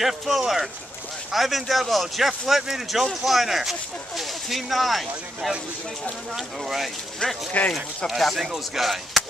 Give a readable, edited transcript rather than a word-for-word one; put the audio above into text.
Jeff Fuller, Ivan Debel, Jeff Littman, and Joe Kleiner. Team 9. All right. Rick. Okay, what's up, Captain? Singles guy.